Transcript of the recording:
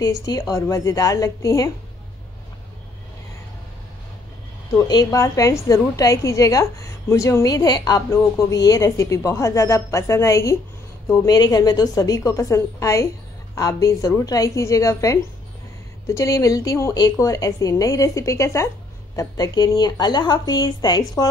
Tasty और मज़ेदार लगती हैं। तो एक बार फ्रेंड्स ज़रूर ट्राई कीजिएगा। मुझे उम्मीद है आप लोगों को भी ये रेसिपी बहुत ज़्यादा पसंद आएगी। तो मेरे घर में तो सभी को पसंद आए, आप भी ज़रूर ट्राई कीजिएगा फ्रेंड्स। तो चलिए मिलती हूँ एक और ऐसी नई रेसिपी के साथ। तब तक के लिए अल्लाह हाफिज़। Thanks for.